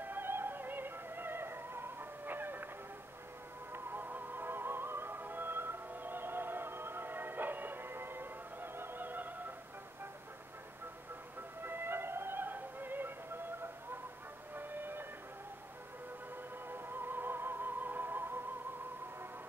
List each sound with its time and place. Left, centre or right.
0.0 s music: right
3.7 s music: right
11.6 s music: right
14.5 s music: right
16.6 s music: right